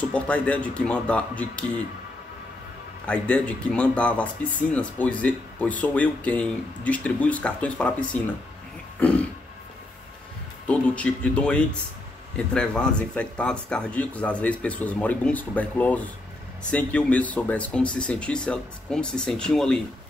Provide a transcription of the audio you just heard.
Suportar a ideia de que mandava as piscinas, pois sou eu quem distribui os cartões para a piscina. Todo tipo de doentes, entrevados, infectados, cardíacos, às vezes pessoas moribundas, tuberculosos, sem que eu mesmo soubesse como se sentiam ali.